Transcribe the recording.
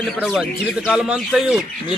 ప్రభువా, జీవితకాలం అంతయు.